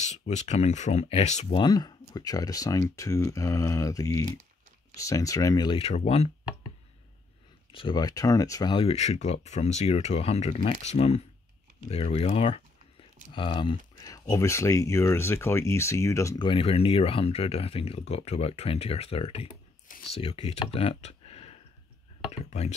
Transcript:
Was coming from S1, which I'd assigned to the sensor emulator 1. So if I turn its value, it should go up from 0 to 100 maximum. There we are. Obviously, your Xicoy ECU doesn't go anywhere near 100. I think it'll go up to about 20 or 30. Say OK to that. Turbine.